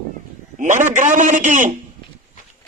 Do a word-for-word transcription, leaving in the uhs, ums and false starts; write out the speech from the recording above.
మన గ్రామానికి.